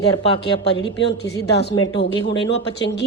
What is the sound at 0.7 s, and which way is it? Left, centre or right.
A woman's voice, left.